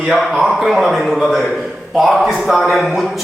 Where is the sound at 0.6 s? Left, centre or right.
Centre.